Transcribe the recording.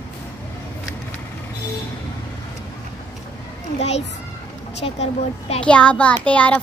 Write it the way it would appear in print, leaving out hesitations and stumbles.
Guys, checker board. क्या बात है यार।